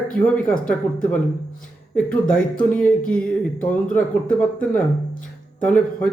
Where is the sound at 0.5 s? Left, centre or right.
Left.